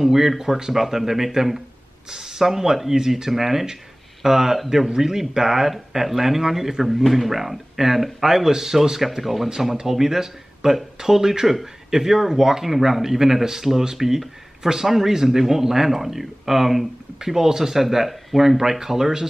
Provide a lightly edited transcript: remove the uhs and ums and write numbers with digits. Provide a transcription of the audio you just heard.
Weird quirks about them that make them somewhat easy to manage. They're really bad at landing on you if you're moving around. And I was so skeptical when someone told me this, but totally true. If you're walking around, even at a slow speed, for some reason they won't land on you. People also said that wearing bright colors is